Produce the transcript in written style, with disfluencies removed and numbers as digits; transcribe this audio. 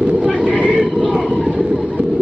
Pra que isso?